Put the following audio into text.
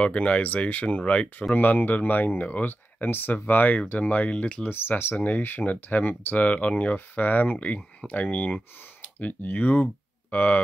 Organization right from under my nose and survived my little assassination attempt on your family. I mean, you.